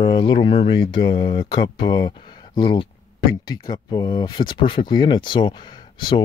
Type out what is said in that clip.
Little Mermaid cup, little pink teacup fits perfectly in it. So.